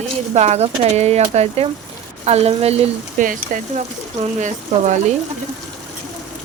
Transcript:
ఇది బాగా ఫ్రై అయ్యాక అయితే అల్లం వెల్లుల్లి పేస్ట్ అయితే ఒక స్పూన్ వేసుకోవాలి.